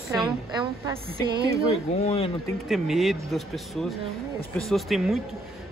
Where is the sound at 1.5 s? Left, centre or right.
Centre.